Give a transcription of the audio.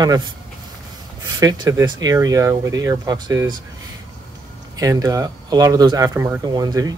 Kind of fit to this area where the airbox is, and a lot of those aftermarket ones,